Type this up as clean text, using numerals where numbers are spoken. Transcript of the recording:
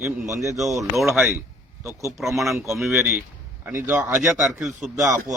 म्हणजे जो लोड आहे तो खूप प्रमाणात कमी वेरी आणि जो आज्या तारखेला सुद्धा आपू.